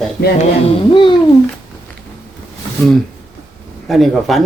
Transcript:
แม่นแม่น อืม อันนี้ก็ฝัน